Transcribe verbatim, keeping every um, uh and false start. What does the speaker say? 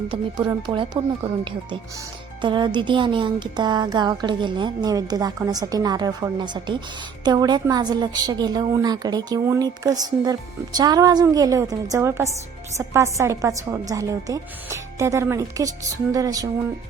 मी पुरणपोळ्या पूर्ण करून ठेवते. तर दिदी आणि अंकिता गावाकडे गेले नैवेद्य दाखवण्यासाठी, नारळ फोडण्यासाठी. तेवढ्यात माझं लक्ष गेलं उन्हाकडे की ऊन इतकं सुंदर, चार वाजून गेले होते, जवळपास स- पाच साडेपाच होत झाले होते. त्या दरम्यान इतके सुंदर असे ऊन.